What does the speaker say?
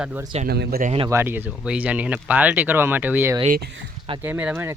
વરસે અને અમે બધા એને વાડીએ જો વહીજાની એને પાર્ટી કરવા માટે વહી આવ્યા. આ કેમેરામેન.